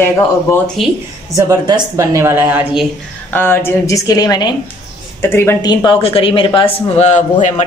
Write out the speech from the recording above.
जाएगा और बहुत ही ज़बरदस्त बनने वाला है आज ये, जिसके लिए मैंने तकरीबन 3 पाव के करीब मेरे पास वो है।